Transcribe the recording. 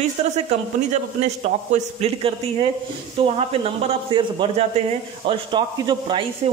इस तरह से कंपनी जब अपने स्टॉक को स्प्लिट करती है तो वहां पे number of shares बढ़ जाते हैं और स्टॉक की जो प्राइस है।